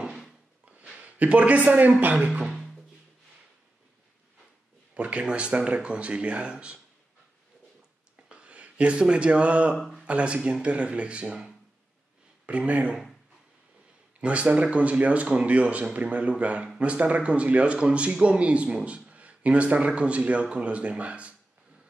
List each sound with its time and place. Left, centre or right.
0.0 s drawer open or close: centre
0.9 s speech: right
4.9 s speech: right
8.3 s speech: right
12.4 s speech: right
14.2 s speech: right